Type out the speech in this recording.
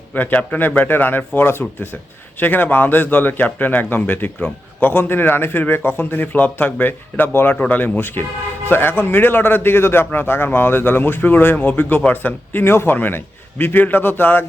ক্যাপ্টেনের ব্যাটে রানের ফোয়ারা ছুটতেছে। সেখানে বাংলাদেশ দলের ক্যাপ্টেন একদম ব্যতিক্রম। কখন তিনি রানে ফিরবে, কখন তিনি ফ্লপ থাকবে, এটা বলা টোটালি মুশকিল। সো এখন মিডল অর্ডারের দিকে যদি আপনারা তাকান, বাংলাদেশ দলে মুশফিকুর রহিম অভিজ্ঞ পার্সন, তিনিও ফর্মে নাই। বিপিএলটা তো তার।